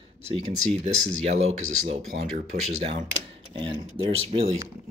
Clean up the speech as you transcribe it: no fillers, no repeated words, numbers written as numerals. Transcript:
So you can see this is yellow because this little plunger pushes down, and there's really